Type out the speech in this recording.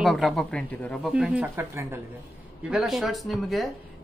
Rubber print ಇದು. Rubber print ಸಖತ್ trend ಅಲ್ಲಿ ಇದೆ. ಇವೆಲ್ಲ ಶರ್ಟ್ಸ್ ನಿಮಗೆ.